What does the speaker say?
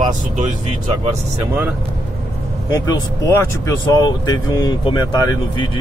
Faço dois vídeos agora essa semana. Comprei o suporte, o pessoal teve um comentário aí no vídeo.